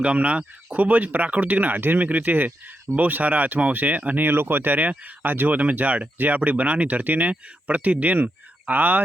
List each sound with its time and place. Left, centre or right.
0.0 s speech: right
4.3 s speech: right